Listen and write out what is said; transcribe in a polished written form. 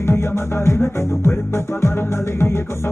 Macarena, que tu cuerpo es para dar la alegría y cosas.